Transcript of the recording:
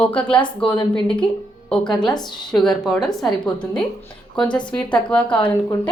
ఒక గ్లాస్ గోధుమ పిండికి ఒక glass sugar powder సరిపోతుంది. కొంచెం స్వీట్ తక్కువ కావాలనుకుంటే.